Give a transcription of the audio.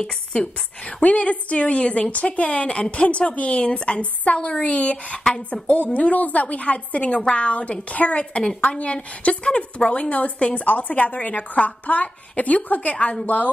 Soups. We made a stew using chicken and pinto beans and celery and some old noodles that we had sitting around and carrots and an onion, just kind of throwing those things all together in a crock pot. If you cook it on low